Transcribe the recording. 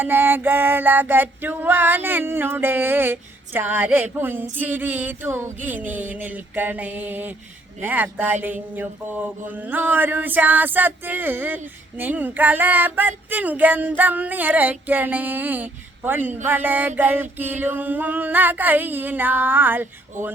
വേദനകളകറ്റുവാൻ എന്നുടെ ചാരെ പുഞ്ചിരി തൂകി നീ നിൽക്കണേ. നേർത്തലിഞ്ഞു പോകുന്നൊരു ശ്വാസത്തിൽ നിൻ കളഭത്തിൻ ഗന്ധം നിറയ്ക്കണേ. പൊൻവളകൾ കിലുങ്ങുന്ന കൈയിനാൽ.